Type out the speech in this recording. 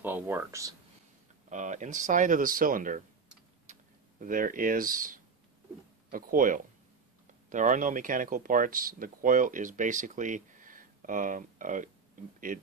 Works. Inside of the cylinder there is a coil. There are no mechanical parts. The coil is basically it